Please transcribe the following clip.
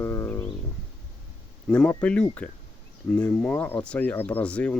Нема пилюки, нема оцеї абразивної.